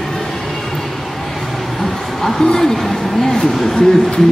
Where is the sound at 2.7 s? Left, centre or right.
Centre.